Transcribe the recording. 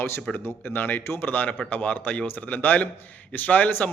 ആവശ്യപ്പെടുന്നു എന്നാണ് ഏറ്റവും പ്രധാനപ്പെട്ട വാർത്ത ഈ അവസരത്തിൽ. എന്തായാലും ഇസ്രായേലിനെ.